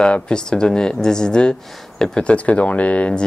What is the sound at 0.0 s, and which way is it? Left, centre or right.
Speech, centre.